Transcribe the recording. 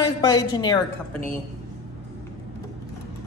By a generic company.